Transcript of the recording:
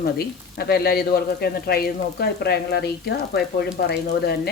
മതി. അപ്പോൾ എല്ലാവരും ഇതുപോലൊക്കെ ഒന്ന് ട്രൈ ചെയ്ത് നോക്കുക, അഭിപ്രായങ്ങൾ അറിയിക്കുക. അപ്പോൾ എപ്പോഴും പറയുന്ന പോലെ തന്നെ.